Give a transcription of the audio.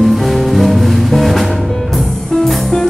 (no speech)